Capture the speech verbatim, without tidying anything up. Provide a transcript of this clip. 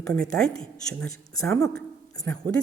Пам'ятайте, що наш замок знаходиться.